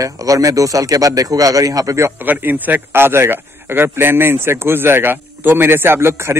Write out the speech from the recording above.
अगर मैं 2 साल के बाद देखूंगा, अगर यहाँ पे भी अगर इंसेक्ट आ जाएगा, अगर प्लांट में इंसेक्ट घुस जाएगा तो मेरे से आप लोग खरीद।